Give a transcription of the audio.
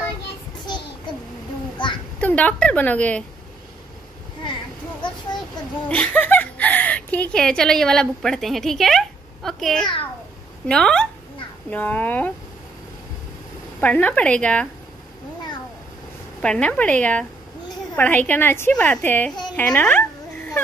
ठीक दूंगा। तुम डॉक्टर बनोगे? हाँ, तुमको सुई दूंगा। ठीक है, चलो ये वाला बुक पढ़ते हैं, ठीक है? Okay. No no, पढ़ना पड़ेगा। पढ़ना पड़ेगा। पढ़ाई करना अच्छी बात है, है ना?